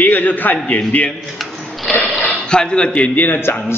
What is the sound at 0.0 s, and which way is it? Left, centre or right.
A man's voice, left.